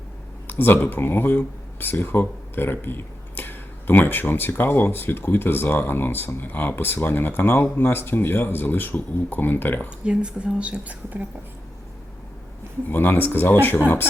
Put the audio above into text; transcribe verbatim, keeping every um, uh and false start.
За допомогою психотерапії. Тому, якщо вам цікаво, слідкуйте за анонсами. А посилання на канал Настін я залишу у коментарях. Я не сказала, що я психотерапевт. Вона не сказала, що вона.